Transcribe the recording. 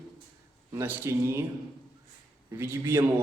На стіні. Відіб'ємо.